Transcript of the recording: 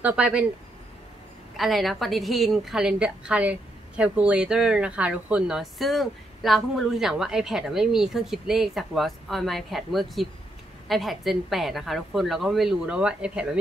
ต่อไปเป็น อะไรนะ ปฏิทิน calendar calculator นะคะทุกคนเนาะซึ่งเราเพิ่งมารู้ทีหลังว่า iPad อะไม่มีเครื่องคิดเลขจาก What's on my pad เมื่อคลิป iPad Gen 8 นะคะทุกคนเราก็ไม่รู้นะว่า iPad มันไม่